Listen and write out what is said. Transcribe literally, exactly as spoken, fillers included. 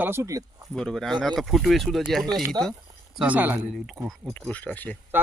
सुटलेत. बरोबर आहे. आणि आता फुटवे सुद्धा जे आहे ते फुटवे सुद्धा इथं चालू दिसायला झालेले उत्कृष्ट उत्कृष्ट असे.